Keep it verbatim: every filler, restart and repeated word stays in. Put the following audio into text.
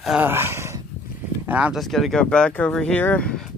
Uh, and I'm just gonna go back over here.